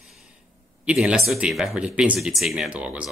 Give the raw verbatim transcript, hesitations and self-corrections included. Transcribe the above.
Idén lesz öt éve, hogy egy pénzügyi cégnél dolgozom.